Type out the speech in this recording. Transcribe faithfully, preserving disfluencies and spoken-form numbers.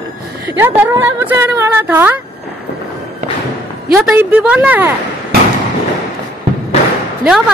ये तो रोड़ा मचाने वाला था, ये तो इब भी बोला है। ले।